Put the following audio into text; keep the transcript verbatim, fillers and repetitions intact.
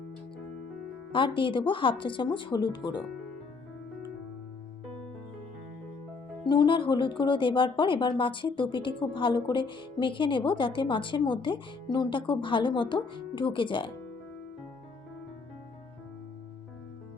আর দিয়ে দেবো হাফ চা চামচ হলুদ গুঁড়ো। নুন আর হলুদ গুঁড়ো দেবার পর এবার মাছের দুপিটি খুব ভালো করে মেখে নেব, যাতে মাছের মধ্যে নুনটা খুব ভালো মতো ঢুকে যায়।